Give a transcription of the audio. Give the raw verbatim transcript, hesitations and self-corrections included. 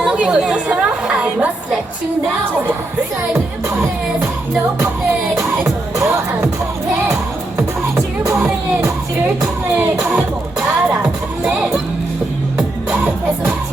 이거 잊었어요? I must let you know. 사인을 보내, 시그널 보내, 근데 전혀 안 통해. 눈빛을 보내, 눈치를 주네, 근데 못 알아듣네. 답답해서.